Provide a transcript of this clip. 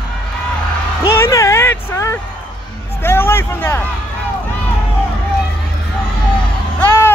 Pull in the head, sir. Stay away from that. No!